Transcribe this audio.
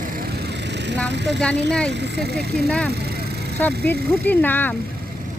নাম তো জানি না এই বিচের যে কি নাম, সব বিদঘুটি নাম।